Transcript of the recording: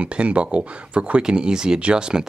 Pin buckle for quick and easy adjustment.